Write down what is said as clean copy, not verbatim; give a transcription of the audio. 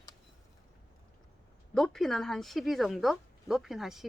높이는 한 12 정도? 높이는 한